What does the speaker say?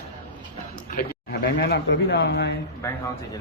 แบงค์แนะนำตัวพี่หน่อย แบงค์ทองศิษย์